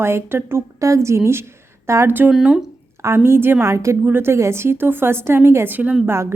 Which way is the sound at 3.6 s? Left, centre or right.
Right.